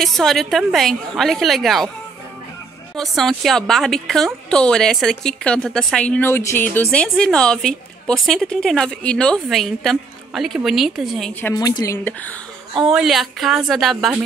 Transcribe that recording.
Acessório também, olha que legal. Promoção aqui, ó, Barbie cantora. Essa daqui canta, tá saindo de 209 por 139,90. Olha que bonita, gente, é muito linda. Olha a casa da Barbie.